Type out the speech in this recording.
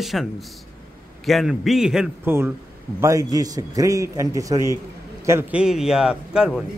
Can be helpful by this great antipsoric Calcarea carbonica.